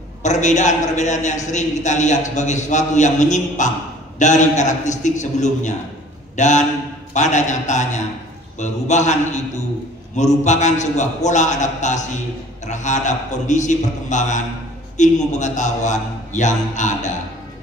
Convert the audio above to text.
Perbedaan-perbedaan yang sering kita lihat sebagai sesuatu yang menyimpang dari karakteristik sebelumnya, dan pada nyatanya perubahan itu merupakan sebuah pola adaptasi terhadap kondisi perkembangan ilmu pengetahuan yang ada.